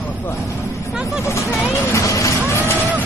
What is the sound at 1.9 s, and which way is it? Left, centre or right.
Vehicle, left.